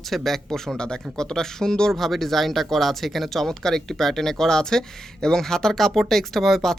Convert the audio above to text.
হচ্ছে ব্যাক পোর্শনটা দেখেন কতটা সুন্দরভাবে ডিজাইনটা করা আছে। এখানে চমৎকার একটি প্যাটার্নে করা আছে এবং হাতার কাপড়টা এক্সট্রাভাবে পাচ্ছেন।